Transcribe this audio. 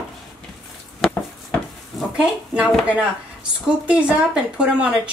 Okay, now we're gonna scoop these up and put them on a